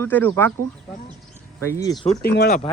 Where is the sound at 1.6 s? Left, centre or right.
Centre.